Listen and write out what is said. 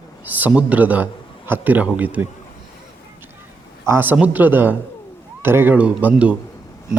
ಸಮುದ್ರದ ಹತ್ತಿರ ಹೋಗಿದ್ವಿ. ಆ ಸಮುದ್ರದ ತೆರೆಗಳು ಬಂದು.